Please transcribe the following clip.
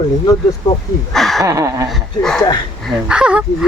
It's not the sportive. Putain. It is.